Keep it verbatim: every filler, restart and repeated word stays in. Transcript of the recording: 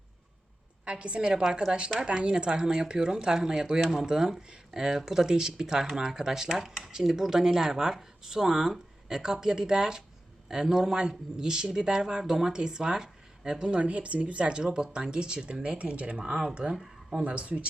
Herkese merhaba arkadaşlar. Ben yine tarhana yapıyorum. Tarhanaya doyamadım. Ee, bu da değişik bir tarhana arkadaşlar. Şimdi burada neler var? Soğan, e, kapya biber, e, normal yeşil biber var, domates var. E, bunların hepsini güzelce robottan geçirdim ve tencereme aldım. Onları su